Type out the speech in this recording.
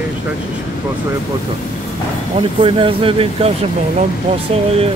Šta ćeš, posao je posao. Oni koji ne znaju da im kažemo, on posao je.